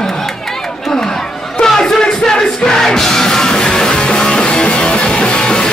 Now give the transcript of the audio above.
5, 6, 7, scream!